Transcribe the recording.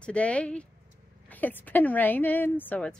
Today, it's been raining, so it's